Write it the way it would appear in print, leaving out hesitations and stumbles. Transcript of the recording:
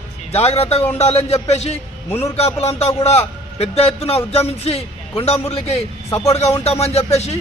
జాగ్రత్తగా ఉండాలని చెప్పేసి మున్నూరు కాపులంతా కూడా పెద్ద ఎత్తున ఉద్యమించి కొండా మురళికి సపోర్ట్గా ఉంటామని చెప్పేసి.